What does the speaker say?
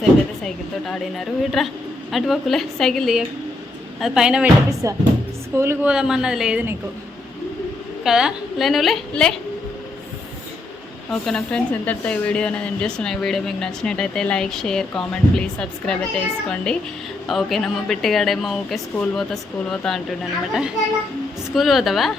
అయితే సైకిల్ తోటి ఆడినారు. ఇట్రా అటు పోకులే, సైకిల్ తీయకు, అది పైన పెట్టిపిస్తా. స్కూల్కి పోదామన్నది లేదు నీకు కదా, లే నువ్వు లే లే. ఓకేనా ఫ్రెండ్స్, ఇంతటితో ఈ వీడియో అనేది ఎండ్ చేస్తున్నా. ఈ వీడియో మీకు నచ్చినట్టయితే like, share, comment, please subscribe అయితే చేసుకోండి. ఓకేనా? మా బిట్టగాడేమో ఓకే స్కూల్ పోతా స్కూల్ పోతా అంటుండ అనమాట. స్కూల్ పోతావా?